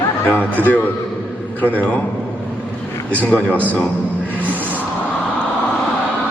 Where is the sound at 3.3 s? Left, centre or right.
Left.